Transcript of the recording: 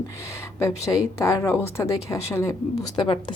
ব্যবসায়ী, তার অবস্থা দেখে আসলে বুঝতে পারতেছি।